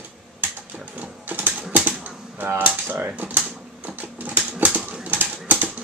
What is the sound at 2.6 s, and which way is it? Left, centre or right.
Typewriter, right.